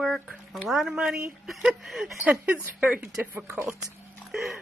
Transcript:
Work, a lot of money, and it's very difficult.